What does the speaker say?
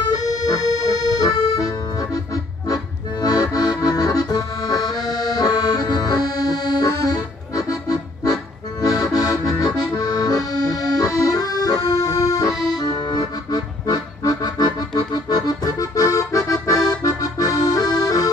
(no speech)